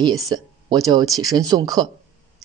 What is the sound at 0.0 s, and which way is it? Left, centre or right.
Speech, centre.